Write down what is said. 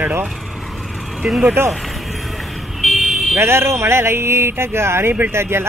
ಎರಡು ತಿಂದ್ಬಿಟ್ಟು, ವೆದರು ಮಳೆ ಲೈಟಾಗಿ ಹನಿ ಬೀಳ್ತಾ ಇದೆಯಲ್ಲ.